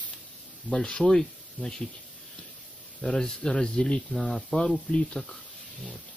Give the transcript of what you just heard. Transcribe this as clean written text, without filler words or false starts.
Большой, значит, разделить на пару плиток. Вот.